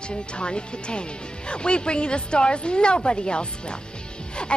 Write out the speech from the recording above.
Tawny Kitaen. We bring you the stars nobody else will.